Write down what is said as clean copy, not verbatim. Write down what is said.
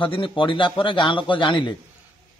ଦିନ ପଡ଼ିଲା ପରେ ଗାଁ ଲୋକ ଜାଣିଲେ।